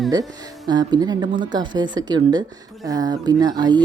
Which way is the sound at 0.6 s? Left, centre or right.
Centre.